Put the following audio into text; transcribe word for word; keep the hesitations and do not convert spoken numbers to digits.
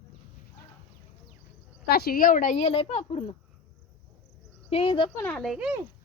काशी एवढा येलय पा पूर्ण. हे इथं पण आलंय काय?